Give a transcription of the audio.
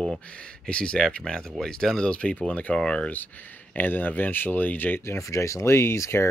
He sees the aftermath of what he's done to those people in the cars. And then eventually Jennifer Jason Leigh's character.